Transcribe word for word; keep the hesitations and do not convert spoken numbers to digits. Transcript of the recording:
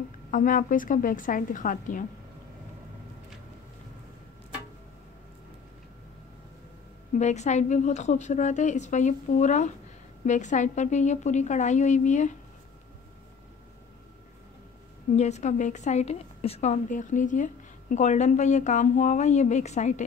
अब मैं आपको इसका बैक साइड दिखाती हूँ। बैक साइड भी बहुत खूबसूरत है। इस पर ये पूरा बैक साइड पर भी ये पूरी कढ़ाई हुई हुई है। ये इसका बैक साइड है, इसको आप देख लीजिए। गोल्डन पर ये काम हुआ हुआ है, ये बैक साइड है।